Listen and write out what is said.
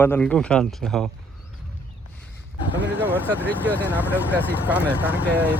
વાતાવરણ કેવું શાંત છે. હા, તમે જો વરસાદ રહી ગયો છે ને આપણે ઉપડ્યા છીએ કામે, કારણ કે.